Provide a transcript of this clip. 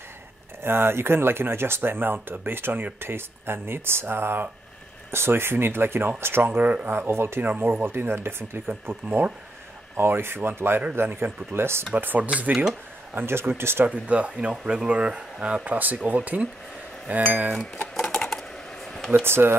You can, like, you know, adjust the amount based on your taste and needs. So if you need, like, you know, stronger Ovalteene or more Ovalteene, then definitely you can put more, or if you want lighter, then you can put less. But for this video, I'm just going to start with the, you know, regular classic Ovalteene, and let's